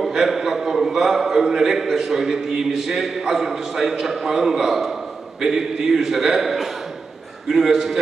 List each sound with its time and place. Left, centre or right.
0.1 s a man's voice: centre